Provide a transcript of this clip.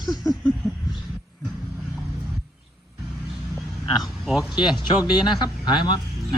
อ้าวโอเค โชคดีนะครับพายมอส